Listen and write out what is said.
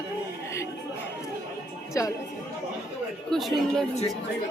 চলো, খুব সুন্দর।